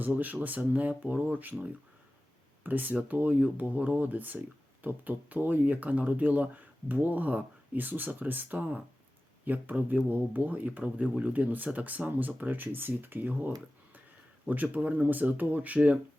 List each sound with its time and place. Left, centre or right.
0.0 s speech: right